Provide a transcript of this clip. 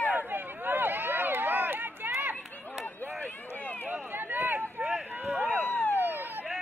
All right.